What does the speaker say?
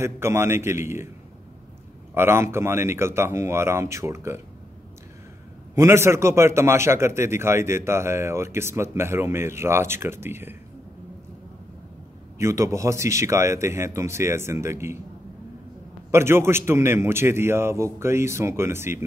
कमाने के लिए आराम कमाने निकलता हूँ, आराम छोड़कर। हुनर सड़कों पर तमाशा करते दिखाई देता है और किस्मत महलों में राज करती है। यूं तो बहुत सी शिकायतें हैं तुमसे ऐ ज़िंदगी, पर जो कुछ तुमने मुझे दिया वो कई सौ को नसीब।